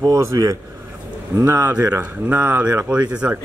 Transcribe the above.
Pózuje. Nádhera, nádhera, pozrite sa,